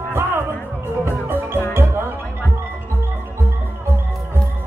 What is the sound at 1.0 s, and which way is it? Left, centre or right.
Music, right.